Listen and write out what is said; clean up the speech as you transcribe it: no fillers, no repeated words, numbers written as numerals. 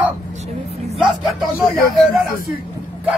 Lorsque ton nom, il y a erreur là-dessus.